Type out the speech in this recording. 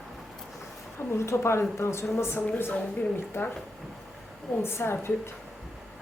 Hamuru toparladıktan sonra masamın üzerine bir miktar un serpip.